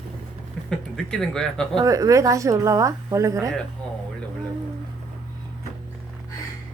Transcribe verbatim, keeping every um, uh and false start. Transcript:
느끼는 거야. 아, 왜, 왜 다시 올라와? 원래 그래? 아니, 어, 원래 원래.